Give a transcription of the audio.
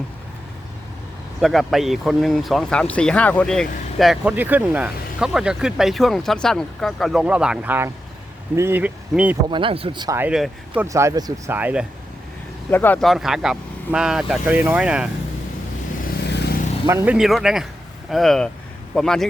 แล้วก็ไปอีกคนหนึ่งสองสามสี่ห้าคนเอง แต่คนที่ขึ้นน่ะเขาก็จะขึ้นไปช่วงสั้นๆ ก็ลงระหว่างทาง มีผมมานั่งสุดสายเลย ต้นสายไปสุดสายเลย แล้วก็ตอนขากลับมาจากทะเลน้อยน่ะ มันไม่มีรถแล้วไง เออ ประมาณที่